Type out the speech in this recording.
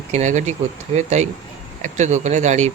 কেনাকাটি করতে হবে, তাই একটা দোকানে দাঁড়িয়ে।